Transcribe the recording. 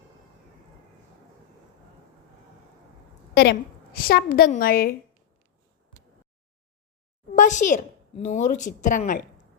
ഉത്തരം ശബ്ദങ്ങൾ. ബഷീർ 100 ചിത്രങ്ങൾ.